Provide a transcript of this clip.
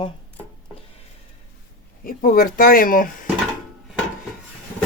І повертаємо.